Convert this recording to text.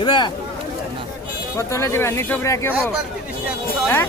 দিবে? কত হলে দিবেন? নিচে উপরে কি হবো? হ্যাঁ।